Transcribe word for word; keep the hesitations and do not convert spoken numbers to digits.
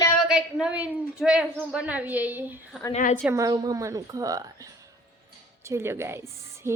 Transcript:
હવે કંઈક નવીન જોઈએ શું બનાવીએ ઈ. અને આ છે મારું મામાનું ઘર, જોઈ લો ગાઈસ.